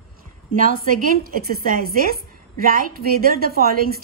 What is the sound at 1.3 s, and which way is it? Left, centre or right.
A woman's voice, right.